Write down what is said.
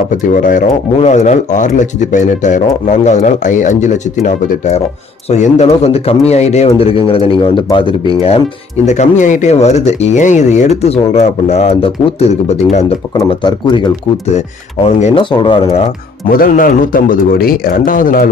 41,000, மூணாவது நாள் 6,18,000, நான்காவது நாள் 5,48,000. ஸோ எந்த அளவுக்கு வந்து கம்மியாகிட்டே வந்திருக்குங்கிறத நீங்கள் வந்து பார்த்துருப்பீங்க. இந்த கம்மியாகிட்டே வருது. ஏன் இதை எடுத்து சொல்கிறேன் அப்படின்னா, அந்த கூத்து இருக்குது பார்த்தீங்கன்னா, அந்த பக்கம் நம்ம தற்கூரிகள் கூத்து, அவங்க என்ன சொல்கிறாங்கன்னா, முதல் நாள் 150 கோடி, ரெண்டாவது நாள்